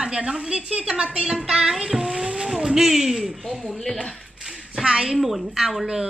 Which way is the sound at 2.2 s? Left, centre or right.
Centre.